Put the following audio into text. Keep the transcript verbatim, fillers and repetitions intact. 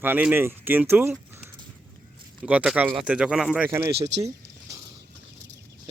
পানি নেই, কিন্তু গতকাল রাতে যখন আমরা এখানে এসেছি।